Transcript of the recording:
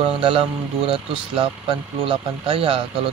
Kurang dalam 288 tayar kalau.